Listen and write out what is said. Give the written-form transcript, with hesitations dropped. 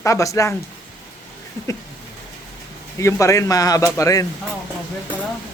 Tabas lang. Yung pa rin, mahaba pa rin. Ah, cover pala.